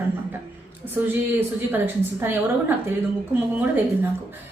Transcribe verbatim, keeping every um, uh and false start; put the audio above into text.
అనమాట. సుజీ సుజీ కలెక్షన్స్. తను ఎవరో కూడా నాకు తెలియదు, ముక్కు ముఖం కూడా తెలియదు నాకు.